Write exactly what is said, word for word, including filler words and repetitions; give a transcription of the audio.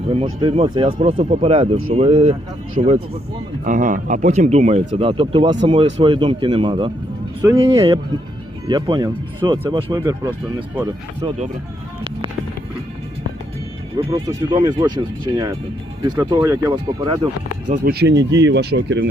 Ви можете відмовитися. Я вас просто попередив, що ви. Наказ Що ви... спочатку виконується. Ага, а потім думається, да. Тобто у вас самої своєї думки нема, да? Все, ні, ні, я, я поняв. Все, це ваш вибір, просто не спорю. Все, добре. Ви просто свідомий злочин вчиняєте. Після того, як я вас попередив за злочинні дії вашого керівника.